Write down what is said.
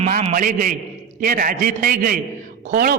માં મળી ગઈ. તે રાજી થઈ ગઈ. ખોળો.